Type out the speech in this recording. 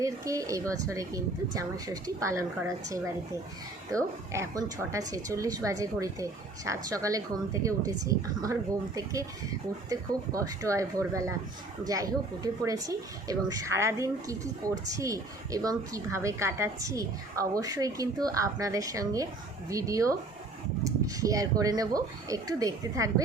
এদেরকে এবছরে কিন্তু জামাই ষষ্ঠী পালন করা হচ্ছে এ বাড়িতে। তো এখন 6:46 বাজে ঘড়িতে। সাত সকালে ঘুম থেকে উঠেছি। আমার ঘুম থেকে উঠতে খুব কষ্ট হয় ভোরবেলা। যাই হোক, উঠে পড়েছি এবং সারাদিন কি কি করছি এবং কিভাবে কাটাচ্ছি অবশ্যই কিন্তু আপনাদের সঙ্গে ভিডিও শেয়ার করে নেব, একটু দেখতে থাকবে।